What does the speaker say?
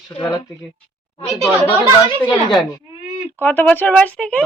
ছোটবেলার থেকে, 10 বছর বয়স থেকে আমি জানি। কত বছর বয়স থেকে?